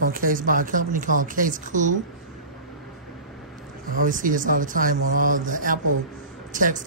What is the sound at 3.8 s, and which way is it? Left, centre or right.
Speech, right.